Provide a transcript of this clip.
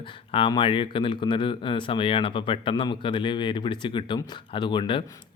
ആ മഴയൊക്കെ നിൽക്കുന്നൊരു സമയമാണ്. അപ്പോൾ പെട്ടെന്ന് നമുക്കതിൽ വേര് പിടിച്ച് കിട്ടും. അതുകൊണ്ട്.